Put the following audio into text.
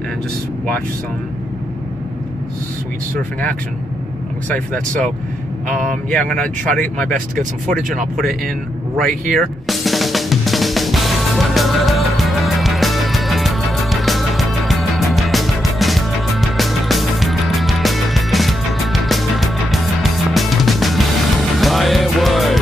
And just watch some sweet surfing action. I'm excited for that. So yeah, I'm gonna try to get my best to get some footage, and I'll put it in right here.